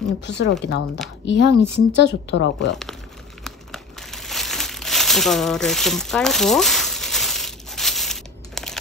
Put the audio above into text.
부스러기 나온다. 이 향이 진짜 좋더라고요. 이거를 좀 깔고.